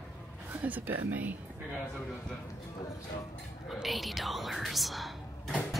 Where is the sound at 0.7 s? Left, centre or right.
Right.